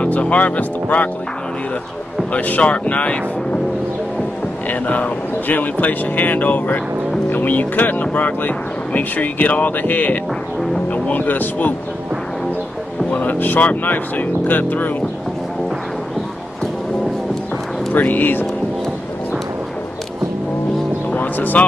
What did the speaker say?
To harvest the broccoli, you're going to need a sharp knife, and gently place your hand over it. And when you're cutting the broccoli, make sure you get all the head in one good swoop. You want a sharp knife so you can cut through pretty easily. And once it's